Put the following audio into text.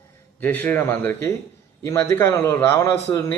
జై శ్రీరామ్ అందరికీ. ఈ మధ్యకాలంలో రావణాసురుని